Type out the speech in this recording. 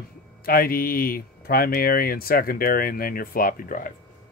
IDE, primary and secondary, and then your floppy drive.